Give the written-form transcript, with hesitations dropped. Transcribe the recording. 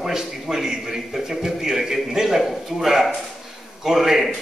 Questi due libri perché per dire che nella cultura corrente.